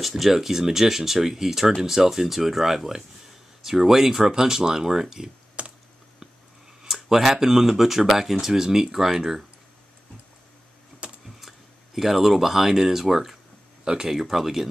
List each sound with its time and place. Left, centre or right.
0.0 s speech: centre
5.6 s typing: right
6.9 s speech: centre
11.2 s speech: centre